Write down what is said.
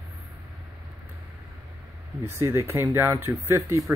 You see they came down to 50%